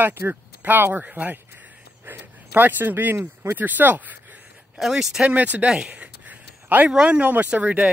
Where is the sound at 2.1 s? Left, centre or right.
Right.